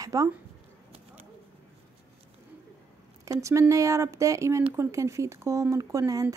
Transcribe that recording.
مرحبا. كنتمنى يا رب دائما نكون كنفيدكم ونكون عند.